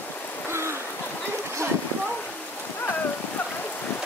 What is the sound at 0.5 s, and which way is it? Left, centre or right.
Rain, right.